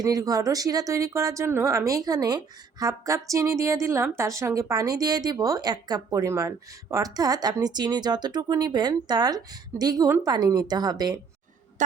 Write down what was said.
চিনির ঘন শিরা তৈরি করার জন্য আমি এখানে হাফ কাপ চিনি দিয়ে দিলাম, তার সঙ্গে পানি দিয়ে দিব 1 কাপ পরিমাণ। অর্থাৎ আপনি চিনি যতটুকু নেবেন তার দ্বিগুণ পানি নিতে হবে।